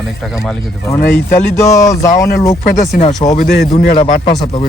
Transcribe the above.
অনেক টাকা মালিক হতে পারবে। মানে ইতালি তো যাওয়ানের লোক পাইতেছি না, সবই দেখি দুনিয়াটা বাটপার সাপা।